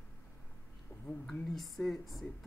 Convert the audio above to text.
Vous glissez cet